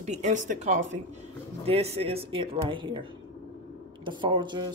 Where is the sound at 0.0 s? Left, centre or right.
Right.